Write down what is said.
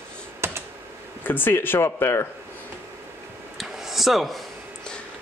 You can see it show up there. So,